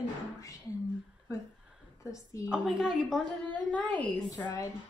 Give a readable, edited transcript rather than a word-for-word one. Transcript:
An ocean with the sea. Oh my god, you blended it in nice. I tried.